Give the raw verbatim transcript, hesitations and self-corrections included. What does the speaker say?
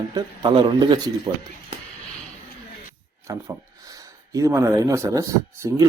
అంటే తల రెండుగా చీలిపోద్ది, కన్ఫర్మ్. ఇది మన రైనోసరస్ సింగిల్.